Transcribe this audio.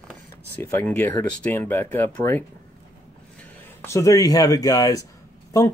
See if I can get her to stand back upright. So there you have it, guys.